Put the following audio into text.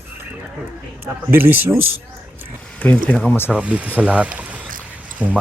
Delicious. Ito yung pinakamasarap dito sa lahat.